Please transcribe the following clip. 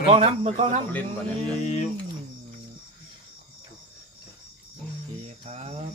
กล้องน้ำ มือกล้องน้ำ เล่นบ่เนี่ย โอเคครับ